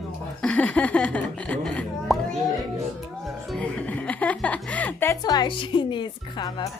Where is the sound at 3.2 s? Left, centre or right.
Centre.